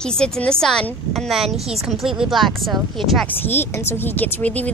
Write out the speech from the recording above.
He sits in the sun, and then he's completely black, so he attracts heat, and so he gets really, really